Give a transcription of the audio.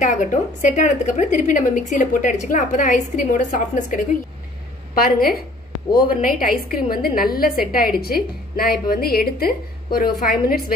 ஆகட்டும். செட் ஆனதுக்கப்புறம் திருப்பி நம்ம மிக்சியில் போட்டு அடிச்சுக்கலாம். அப்போ தான் ஐஸ்கிரீமோட சாஃப்ட்னஸ் கிடைக்கும். பாருங்க, over night ice cream வந்து நல்லா செட் ஆயிடுச்சு. நான் இப்போ வந்து எடுத்து ஒரு 5 மினிட்ஸ்.